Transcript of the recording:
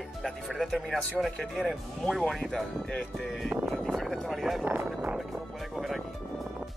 Las diferentes terminaciones que tiene, muy bonitas, y las diferentes tonalidades, los diferentes colores que uno puede coger aquí.